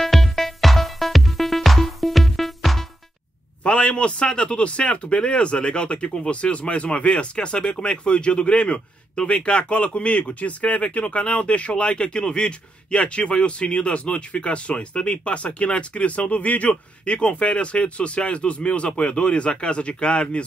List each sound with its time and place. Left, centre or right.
0.0 s music: centre
3.6 s speech: left